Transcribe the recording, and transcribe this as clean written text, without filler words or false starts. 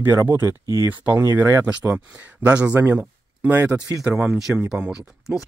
Работают, и вполне вероятно, что даже замена на этот фильтр вам ничем не поможет. Ну, в